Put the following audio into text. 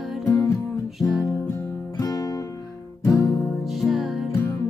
Moon shadow, moon shadow.